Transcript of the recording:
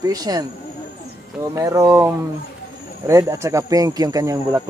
Patient. So merong red at saka pink yung kanyang bulaklak.